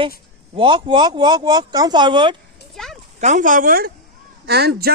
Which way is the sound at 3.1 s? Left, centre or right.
Right.